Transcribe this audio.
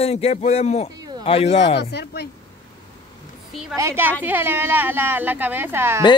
¿En qué podemos ayudar? Sí, va a Es que así se le ve la cabeza.